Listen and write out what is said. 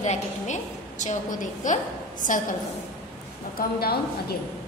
Bracket में च को देखकर सर्कल करो। Come down again.